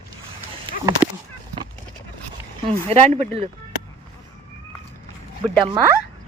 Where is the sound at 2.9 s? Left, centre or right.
Right.